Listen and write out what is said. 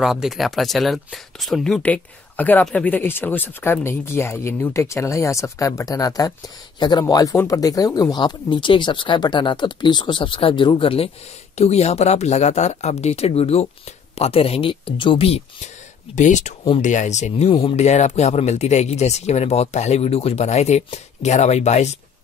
आप देख रहे हैं अपना चैनल दोस्तों न्यू टेक। अगर आपने अभी तक इस चैनल को सब्सक्राइब नहीं किया है, ये new take channel है, यहाँ सब्सक्राइब बटन आता है, या अगर आप मोबाइल फोन पर देख रहे होंगे वहां पर नीचे एक सब्सक्राइब बटन आता है, तो प्लीज उसको सब्सक्राइब जरूर कर लें, क्योंकि यहाँ पर आप लगातार अपडेटेड वीडियो पाते रहेंगे। जो भी best home design से new home design आपको यहाँ पर मिलती रहेगी। जैसे कि मैंने बहुत पहले वीडियो कुछ बनाए थे 11 बाई 22।